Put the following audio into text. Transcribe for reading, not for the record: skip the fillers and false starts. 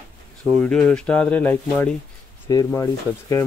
So video ಇಷ್ಟ ಆದರೆ like ಮಾಡಿ, ಶೇರ್ ಮಾಡಿ, ಸಬ್ಸ್ಕ್ರೈಬ್.